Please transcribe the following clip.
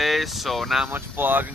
So not much vlogging.